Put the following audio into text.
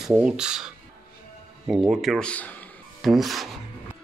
Folds, lockers, poof.